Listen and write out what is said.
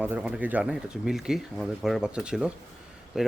আমাদের অনেকেই জানে, এটা হচ্ছে মিল্কি, আমাদের ঘরের বাচ্চা ছিল। তো।